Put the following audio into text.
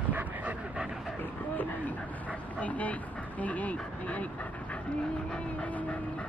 Ay, ay, ay, ay, ay, ay.